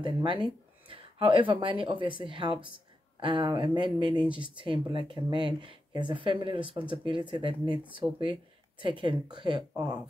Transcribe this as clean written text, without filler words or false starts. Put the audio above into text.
Than money. However, money obviously helps a man manage his temper like a man. He has a family responsibility that needs to be taken care of.